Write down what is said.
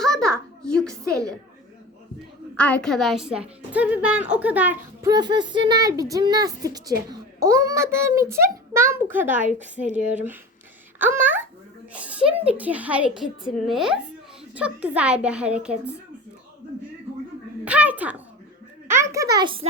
Da yükselin. Arkadaşlar, tabii ben o kadar profesyonel bir jimnastikçi olmadığım için ben bu kadar yükseliyorum. Ama şimdiki hareketimiz çok güzel bir hareket. Kartal. Arkadaşlar.